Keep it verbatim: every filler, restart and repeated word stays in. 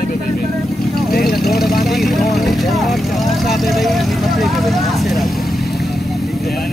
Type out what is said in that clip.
Road बांधी।